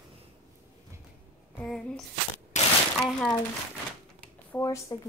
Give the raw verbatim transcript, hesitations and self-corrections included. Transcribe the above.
And I have four signatures.